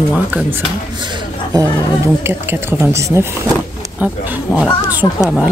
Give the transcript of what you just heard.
Noix comme ça. Donc 4,99. Hop, voilà, ils sont pas mal.